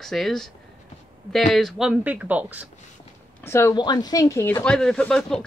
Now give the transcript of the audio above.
Boxes, there's one big box. So what I'm thinking is either they put both boxes